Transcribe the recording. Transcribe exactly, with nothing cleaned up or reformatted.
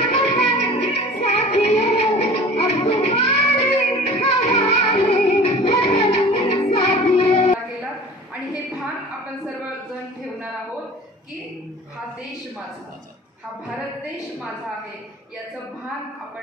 केला आणि हे भान आपण सर्वजण ठेवणार आहोत की हा देश माझा, हा भारत देश माझा आहे, याचं भान आपण.